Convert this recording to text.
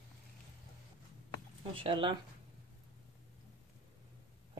Maasha Allah.